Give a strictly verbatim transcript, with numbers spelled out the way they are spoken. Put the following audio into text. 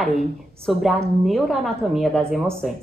Sobre a neuroanatomia das emoções.